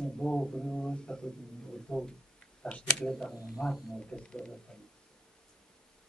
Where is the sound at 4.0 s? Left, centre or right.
Centre.